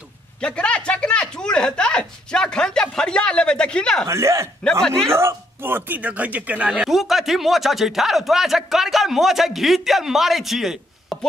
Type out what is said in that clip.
केकरा चकना चूर हेतै से अखन ते फरिया लेबै देखी ना। ले ने पति हमरो पोती देखै छै केना ने। तू कथी मोछ छै ठारो तोरा से कर कर मोछ घी तेल मारै छियै।